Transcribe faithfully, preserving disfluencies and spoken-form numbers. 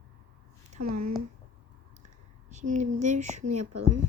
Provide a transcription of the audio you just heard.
Tamam. Şimdi bir de şunu yapalım.